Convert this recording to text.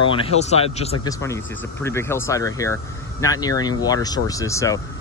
On a hillside just like this one, you can see it's a pretty big hillside right here, not near any water sources. So